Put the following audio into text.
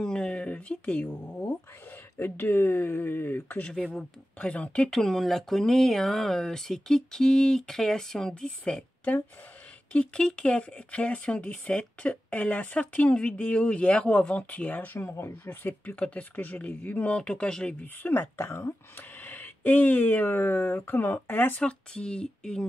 Une vidéo que je vais vous présenter. Tout le monde la connaît, hein, c'est Kiki Création 17. Kiki Création 17, elle a sorti une vidéo hier ou avant-hier, je ne sais plus quand est-ce que je l'ai vue. Moi, en tout cas, je l'ai vue ce matin. Et comment elle a sorti une